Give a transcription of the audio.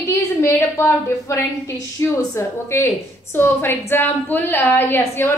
It is made up of different tissues. Okay, so for example, yes, ఎవరు